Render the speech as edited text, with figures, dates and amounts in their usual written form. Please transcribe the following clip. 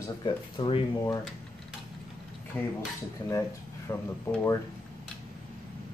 I've got three more cables to connect from the board.